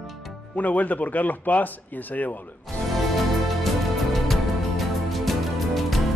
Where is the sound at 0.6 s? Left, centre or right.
Left.